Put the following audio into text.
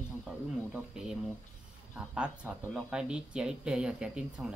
Ntxhoo kom wb mus rau pem mus pab txhom tus lau qaib dib cia ib pliag, yog tias tij Ntxhoo lawv.